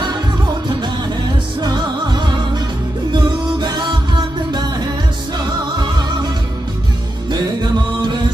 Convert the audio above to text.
못한다 했어? 누가 안 된다 했어? 내가 뭐래.